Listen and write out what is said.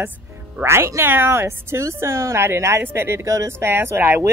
Right now, it's too soon. I did not expect it to go this fast, but I will.